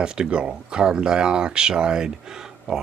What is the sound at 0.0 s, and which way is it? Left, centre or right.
Speech, centre.